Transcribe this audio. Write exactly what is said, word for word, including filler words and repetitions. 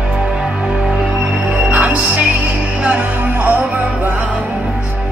I'm sane, but I'm overwhelmed.